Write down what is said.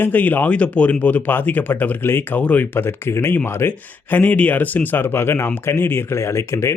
இலங்கையில் ஆயுத போரின் போது பாதிக்கப்பட்டவர்களை கௌரவிப்பதற்கு இணையுமாறு கனேடிய அரசின் சார்பாக நாம் கனேடியர்களை அழைக்கின்றேன்.